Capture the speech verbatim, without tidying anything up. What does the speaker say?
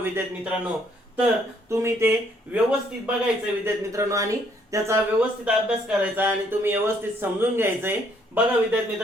विद्यार्थी मित्रांनो, तर तुम्ही ते व्यवस्थित बघायचं विद्यार्थी मित्रांनो आणि त्याचा व्यवस्थित अभ्यास करायचा आणि तुम्ही व्यवस्थित समजून घ्यायचंय. बघा विद्यार्थी मित्रांनो.